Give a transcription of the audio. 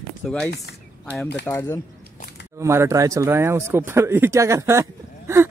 So guys I am the Tarzan. हमारा try चल रहा है उसको ऊपर। ये क्या कर रहा है?